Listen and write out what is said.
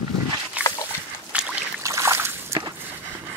(no speech)